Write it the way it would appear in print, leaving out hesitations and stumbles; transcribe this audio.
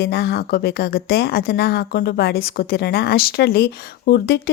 ಹಾಕೋಬೇಕಾಗುತ್ತೆ. ಅದನ್ನು ಹಾಕ್ಕೊಂಡು ಬಾಡಿಸ್ಕೊತಿರೋಣ. ಅಷ್ಟರಲ್ಲಿ ಹುರಿದಿಟ್ಟಿರೋ.